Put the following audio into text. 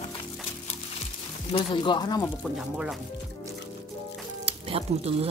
그래서 이거 하나만 먹고 이제 안 먹으려고. 배 아프면 또 의사.